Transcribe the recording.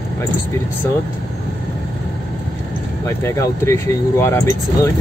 Vai pro Espírito Santo. Vai pegar o trecho aí Uruará-Betilândia.